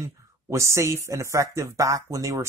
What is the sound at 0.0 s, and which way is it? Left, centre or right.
Speech, right.